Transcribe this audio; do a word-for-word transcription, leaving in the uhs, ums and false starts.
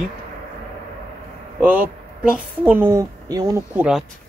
Uh, plafonul e unul curat.